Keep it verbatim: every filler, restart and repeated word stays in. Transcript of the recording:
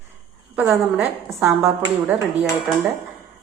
അപ്പോൾ അതാ നമ്മുടെ സാമ്പാർ പൊടി ഇവിടെ റെഡി ആയിട്ടുണ്ട്.